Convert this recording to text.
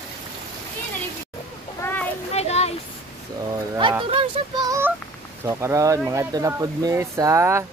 Hi. Hi guys. So, Ay, turon siya pa oh. So karon mga na pud mi sa.